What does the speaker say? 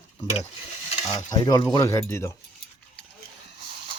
ব্যাস, আর সাইডে অল্প করে ঘ্যাট দিয়ে দাও।